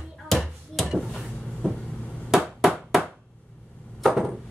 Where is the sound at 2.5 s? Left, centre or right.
Centre.